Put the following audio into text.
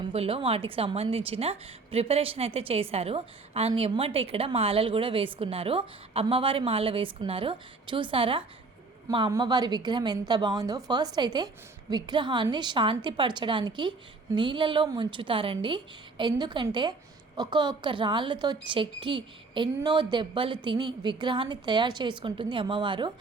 టెంపుల్లో వాటికి సంబంధించిన ప్రిపరేషన్ అయితే చేశారు. అండ్ ఎమ్మంటే ఇక్కడ మాలలు కూడా వేసుకున్నారు, అమ్మవారి మాల వేసుకున్నారు. చూసారా మా అమ్మవారి విగ్రహం ఎంత బాగుందో. ఫస్ట్ అయితే విగ్రహాన్ని శాంతిపరచడానికి నీళ్ళలో ముంచుతారండి. ఎందుకంటే ఒక్కొక్క రాళ్ళతో చెక్కి ఎన్నో దెబ్బలు తిని విగ్రహాన్ని తయారు చేసుకుంటుంది అమ్మవారు.